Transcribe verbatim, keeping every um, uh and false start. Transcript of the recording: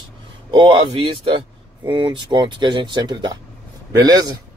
ou à vista com um desconto que a gente sempre dá. Beleza?